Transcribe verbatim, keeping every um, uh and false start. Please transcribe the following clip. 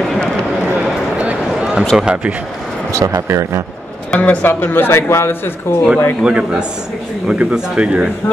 I'm so happy. I'm so happy right now. Hung this up and was like, wow, this is cool. like, Look, look at this. Look at this figure.